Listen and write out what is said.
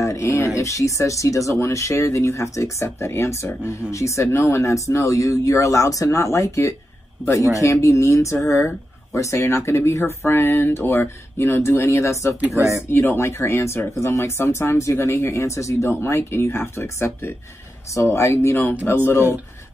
And if she says she doesn't want to share, then you have to accept that answer. She said no, and that's no. You're allowed to not like it, but you can't be mean to her or say you're not going to be her friend or, you know, do any of that stuff because you don't like her answer. Because I'm like, sometimes you're going to hear answers you don't like and you have to accept it. So I, you know, a little